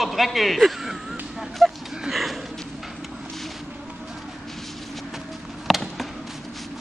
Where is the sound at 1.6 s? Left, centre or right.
Centre.